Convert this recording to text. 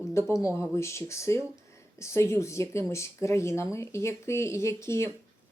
Допомога вищих сил, союз з якимись країнами, які